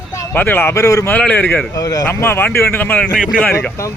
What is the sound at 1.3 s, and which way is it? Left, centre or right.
Speech, left.